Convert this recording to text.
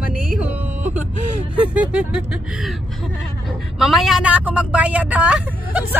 Maniho. Mamaya na ako magbayad ha.